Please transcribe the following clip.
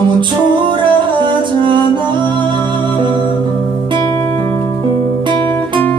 너무 초라하잖아.